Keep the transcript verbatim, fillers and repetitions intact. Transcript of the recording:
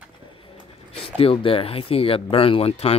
Still there. I think it got burned one time.